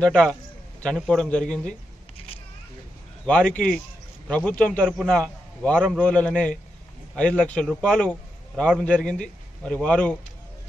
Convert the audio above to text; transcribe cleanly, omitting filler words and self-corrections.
కిందట చనిపోవడం జరిగింది. వారికి ప్రభుత్వం తరపున వారం రోజులనే 5 లక్షల రూపాయలు రావడం జరిగింది. మరి వారు